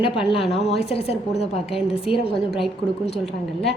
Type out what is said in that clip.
என்ன பண்ணலான்னா, மாய்ஸ்சரைசர் போடுறத பார்க்க இந்த சீரம் கொஞ்சம் பிரைட் கொடுக்குன்னு சொல்கிறாங்கல்ல.